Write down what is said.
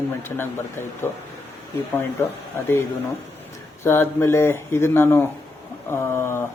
ಚೆನ್ನಾಗಿ ಬರ್ತಾಯಿತ್ತು ಈ ಪಾಯಿಂಟು, ಅದೇ ಇದೂ. ಸೊ ಆದಮೇಲೆ ಇದನ್ನು ನಾನು.